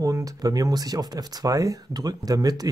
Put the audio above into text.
Und bei mir muss ich oft F2 drücken, damit